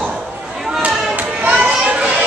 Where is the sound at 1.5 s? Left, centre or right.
Right.